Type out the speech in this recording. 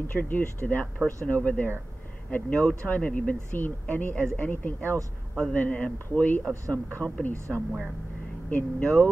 Introduced to that person over there. At no time have you been seen as anything else other than an employee of some company somewhere. In no